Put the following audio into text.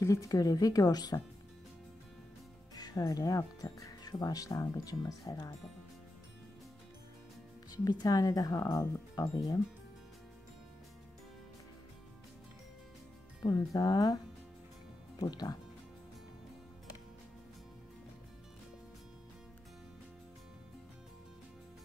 Kilit görevi görsün. Şöyle yaptık. Şu başlangıcımız herhalde. Şimdi bir tane daha alayım. Bunu da buradan.